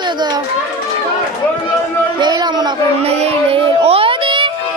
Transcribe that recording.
Oluyordu. Değil amına koyayım, ne değil değil. O hadi.